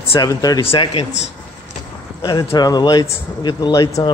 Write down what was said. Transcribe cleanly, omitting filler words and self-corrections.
7:30 seconds. I didn't turn on the lights. I'll get the lights on.